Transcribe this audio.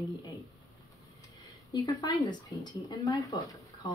You can find this painting in my book called